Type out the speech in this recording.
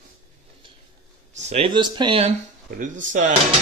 Save this pan, put it aside.